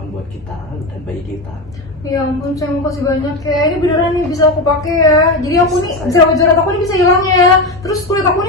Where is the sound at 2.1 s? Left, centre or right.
Centre.